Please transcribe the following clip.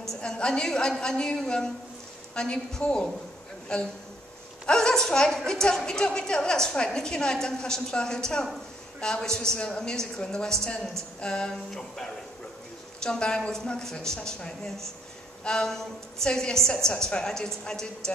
And I knew Paul. Oh, that's right. That's right. Nicky and I had done Passionflower Hotel, which was a musical in the West End. John Barry wrote the music. John Barry and Wolf Markovich. That's right. Yes. So yes, that's right. I did.